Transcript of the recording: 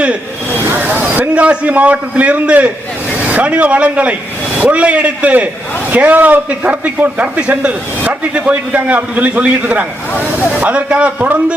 தென்காசி மாவட்டத்தில் இருந்து கனிம வளங்களை கொள்ளையடித்து கேரளாவுக்கு கடத்திட்டு போயிட்டு இருக்காங்க அப்படின்னு சொல்லிட்டு இருக்காங்க. அதற்காக தொடர்ந்து.